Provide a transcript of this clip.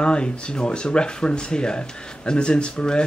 Guides, you know, it's a reference here, and there's inspiration.